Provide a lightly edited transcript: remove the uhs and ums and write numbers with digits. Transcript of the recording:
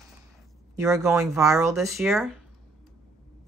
You are going viral this year.